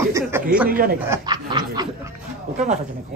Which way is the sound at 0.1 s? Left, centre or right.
Centre.